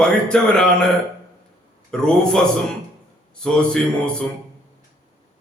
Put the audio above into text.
വഹിച്ചവരാണ് റൂഫസും സോസിമോസും.